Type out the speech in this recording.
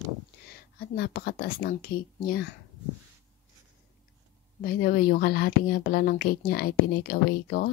At napakataas ng cake niya. By the way, yung kalahati nga pala ng cake niya ay tinake away ko.